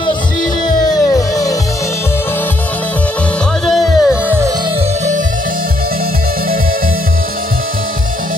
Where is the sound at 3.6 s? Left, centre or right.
Centre.